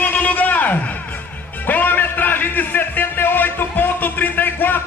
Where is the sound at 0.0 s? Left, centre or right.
Left.